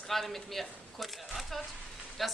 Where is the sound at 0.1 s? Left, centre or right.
Centre.